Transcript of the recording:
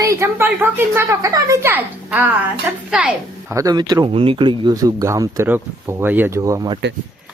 ચંપલ ઠોકીને તો કદા રિચાર્જ. હા, સબસ્ક્રાઇબ. હા તો મિત્રો, હું નીકળી ગયો છું ગામ તરફ ભવાઈયા જોવા માટે.